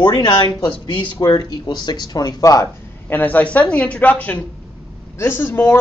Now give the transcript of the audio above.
49 plus b squared equals 625. And as I said in the introduction, this is more